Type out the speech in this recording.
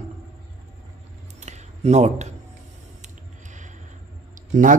Note.